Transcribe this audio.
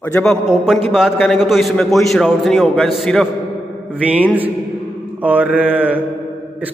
और जब हम ओपन की बात करेंगे तो इसमें कोई श्राउड्स नहीं होगा, सिर्फ वेन्स और।